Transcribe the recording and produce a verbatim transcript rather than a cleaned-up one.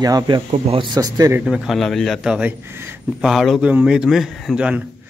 यहाँ पे आपको बहुत सस्ते रेट में खाना मिल जाता है भाई। पहाड़ों की उम्मीद में जान।